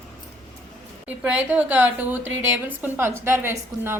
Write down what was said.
ఇప్పుడైతే ఒక 2-3 table spoon పంచదార వేసుకున్నాము.